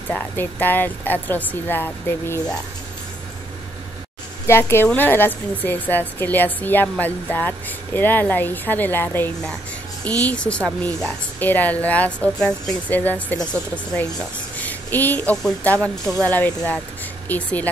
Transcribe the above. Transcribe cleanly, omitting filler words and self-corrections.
De tal atrocidad de vida, ya que una de las princesas que le hacía maldad era la hija de la reina y sus amigas eran las otras princesas de los otros reinos y ocultaban toda la verdad. Y si la